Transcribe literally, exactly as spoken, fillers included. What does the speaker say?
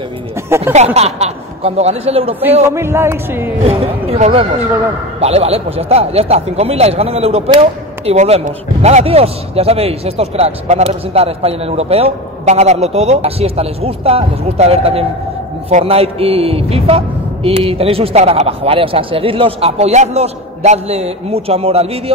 Vídeo. Cuando ganéis el europeo. cinco mil likes y... Y volvemos. Y volvemos. Vale, vale, pues ya está, ya está. cinco mil likes, ganan el europeo y volvemos. Nada, tíos, ya sabéis, estos cracks van a representar a España en el europeo, van a darlo todo. Así esta les gusta, les gusta ver también Fortnite y FIFA. Y tenéis su Instagram abajo, ¿vale? O sea, seguidlos, apoyadlos, dadle mucho amor al vídeo.